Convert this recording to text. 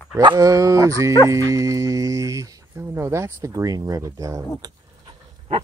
Rosie. Oh no, that's the Green River Dog.